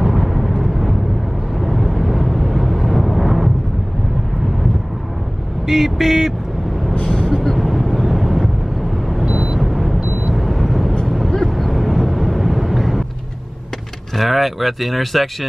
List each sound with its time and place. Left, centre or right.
0.0 s vehicle: centre
5.7 s vehicle: centre
6.9 s music: left
7.2 s vehicle: centre
7.5 s vehicle: centre
14.1 s speech: centre